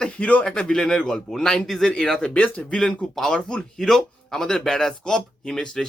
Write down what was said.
একটা হিরো একটা ভিলেনের গল্প, 90s এর এরাতে বেস্ট। ভিলেন খুব পাওয়ারফুল, হিরো আমাদের ব্যাডাস কপ হিমেশ।